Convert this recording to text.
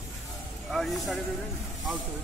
Inside the building, outside.